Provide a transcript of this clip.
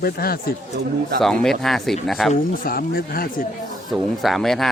เมตร50 2 เมตร 50นะครับ สูง3เมตร50 สูง3เมตร